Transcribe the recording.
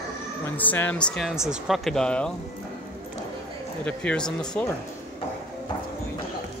When Sam scans his crocodile, it appears on the floor.